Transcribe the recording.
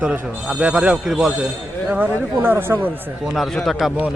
1700। আর ব্যাপারীরাও কি বলছে? ব্যাপারী 1500 বলছে। 1500 টাকা মন।